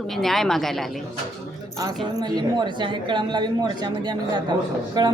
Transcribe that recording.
तुम्ही न्याय मागायला आले? असं म्हणजे मोर्चा आहे, कळंबला बी मोर्चामध्ये आम्ही जातो. कळंब.